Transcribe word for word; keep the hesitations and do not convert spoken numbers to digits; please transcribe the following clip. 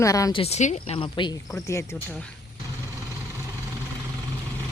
வர ஆரம்பிச்சிச்சு. நம்ம போய் கொடுத்து ஏற்றி விட்டுறோம்.